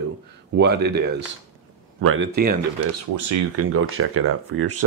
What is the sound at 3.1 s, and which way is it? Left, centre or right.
Speech, right.